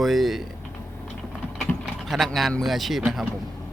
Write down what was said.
ย พนักงานมืออาชีพนะครับผม